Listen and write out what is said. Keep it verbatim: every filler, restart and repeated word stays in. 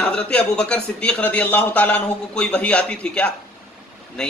हज़रत अबू बकर सिद्दीक रदी अल्लाह ताला अन्हु को कोई वही आती थी क्या? नहीं।